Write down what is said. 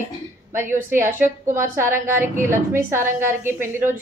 మరియు శ్రీ అశోక్ కుమార్ సారంగ్ గారికి, లక్ష్మీ సారంగ్ గారికి పెళ్లి రోజు.